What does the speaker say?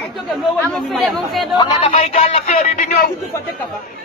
Mu ne dafay jàll féeri di ñëw.